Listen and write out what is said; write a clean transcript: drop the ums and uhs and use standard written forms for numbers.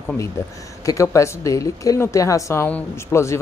Comida. O que que eu peço dele? Que ele não tenha reação explosiva.